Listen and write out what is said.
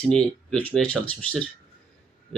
Ölçmeye çalışmıştır.